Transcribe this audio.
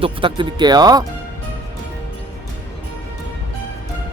구독 부탁드릴게요.